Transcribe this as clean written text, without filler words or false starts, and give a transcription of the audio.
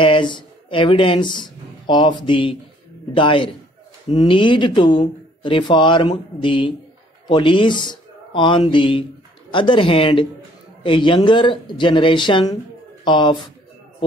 As evidence of the dire need to reform the police. On the other hand, a younger generation of